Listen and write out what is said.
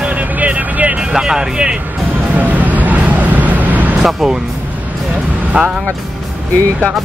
Lakarin. Sa phone. Aangat. Ikakabit.